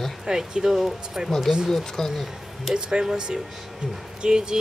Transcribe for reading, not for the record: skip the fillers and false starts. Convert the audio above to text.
はい、起動を使います。まあ現状使わない。え、使いますよ。うん。ゲージ。